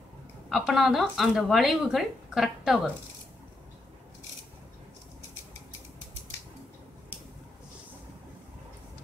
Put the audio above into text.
அப்போனா தான் அந்த வளைவுகள் கரெக்டாக வரும்.